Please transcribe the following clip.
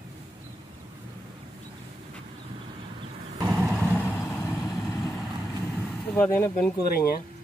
இது பார்த்தீங்கன்னா பெண் குதிரைங்க.